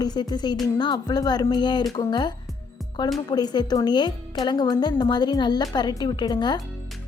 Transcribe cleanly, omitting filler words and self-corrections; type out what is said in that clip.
சேர்த்து செய்திங்கன்னா அவ்வளவு அருமையாக இருக்குங்க. குழம்பு பொடி சேர்த்தோன்னே கிழங்கு வந்து இந்த மாதிரி நல்லா பரட்டி விட்டுடுங்க.